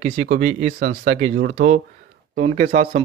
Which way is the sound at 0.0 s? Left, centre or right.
Right.